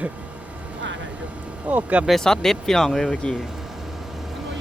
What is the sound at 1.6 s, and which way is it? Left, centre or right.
Speech, right.